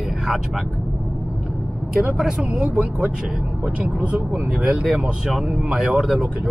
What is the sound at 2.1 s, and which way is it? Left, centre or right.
Speech, centre.